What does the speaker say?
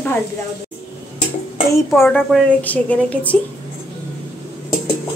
ভাজবে। এই পরোটা করে সেঁকে রেখেছি।